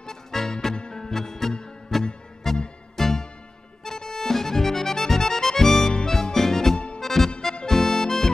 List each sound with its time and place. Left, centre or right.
0.0 s music: centre
0.7 s music: left
1.0 s music: centre